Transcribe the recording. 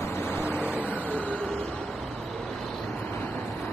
(no speech)